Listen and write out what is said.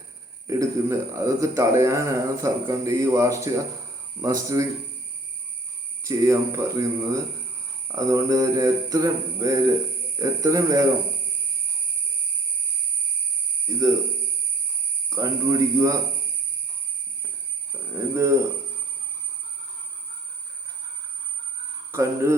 എടുക്കുന്നുണ്ട്. അതൊക്കെ തടയാനാണ് സർക്കാരിന്റെ ഈ വാർഷിക മസ്റ്ററിങ് ചെയ്യാൻ പറയുന്നത്. അതുകൊണ്ട് തന്നെ എത്രയും വേഗം ഇത് കണ്ടുപിടിക്കുക. ഇത് കണ്ടു.